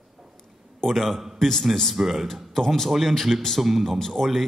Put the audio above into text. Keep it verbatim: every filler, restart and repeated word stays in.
Oder Business World. Da haben's alle einen Schlips um und haben's alle.